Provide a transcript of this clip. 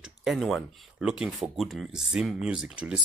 To anyone looking for good Zim music to listen.